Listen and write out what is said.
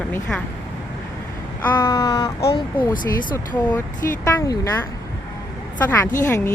แบบนี้ค่ะ องค์ปู่ศรีสุโธที่ตั้งอยู่ณ สถานที่แห่งนี้